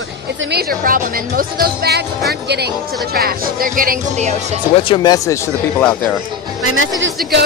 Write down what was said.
It's a major problem, and most of those bags aren't getting to the trash. They're getting to the ocean. So what's your message to the people out there? My message is to go